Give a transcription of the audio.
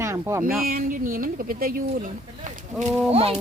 น้ำพร้อมเนาะ แม่นอยู่นี่มันก็เป็นตะยูนี่ โอ้มอง